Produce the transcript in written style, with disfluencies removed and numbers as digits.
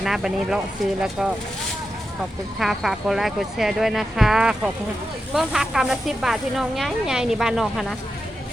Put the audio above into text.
นะ บัดนี้เลาะซื้อแล้วก็ขอบคุณค่ะ ฝากกดไลค์กดแชร์ด้วยนะคะ ขอบคุณ เบิ่งผักกำละ 10 บาทพี่น้อง ใหญ่ๆ นี่บ้านนอกค่ะนะ